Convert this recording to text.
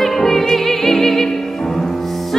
Need.